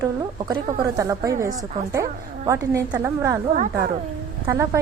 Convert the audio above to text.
ఒకరికొకరు తలపై వేసుకుంటే వాటిని తలంబ్రాలు అంటారు. తలపై.